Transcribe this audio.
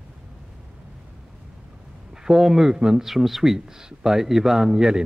Four Movements from Suites by Ivan Yelin.